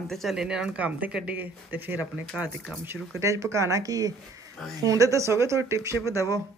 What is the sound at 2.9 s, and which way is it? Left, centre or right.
Speech, right.